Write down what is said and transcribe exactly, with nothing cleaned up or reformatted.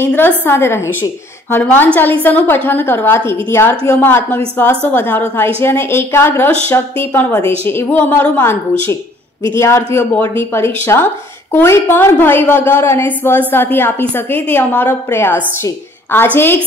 કેન્દ્ર સ્થાને રહે છે. હનુમાન ચાલીસાનું પઠન કરવાથી વિદ્યાર્થીઓમાં આત્મવિશ્વાસનો વધારો થાય છે અને એકાગ્ર શક્તિ પણ વધે છે એવું અમારું માનવું છે. વિદ્યાર્થીઓ બોર્ડની પરીક્ષા કોઈ પણ ભય વગર અને સ્વસ્થતાથી આપી શકે તે અમારો પ્રયાસ છે. આજે એક